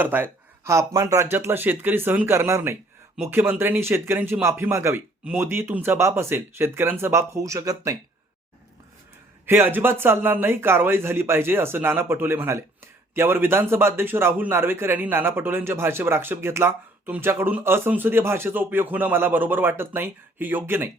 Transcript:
करतायत. हा अपमान राज्यातला शेतकरी सहन करणार नाही. मुख्यमंत्र्यांनी शेतकऱ्यांची माफी मागावी. मोदी तुमचा बाप असेल, शेतकऱ्यांचा बाप होऊ शकत नाही. हे अजिबात चालणार नाही, कारवाई झाली पाहिजे, असं नाना पटोले म्हणाले. त्यावर विधानसभा अध्यक्ष राहुल नार्वेकर यांनी नाना पटोलेंच्या भाषेवर आक्षेप घेतला. तुमच्याकडून असंसदीय भाषेचा उपयोग होणं मला बरोबर वाटत नाही, हे योग्य नाही.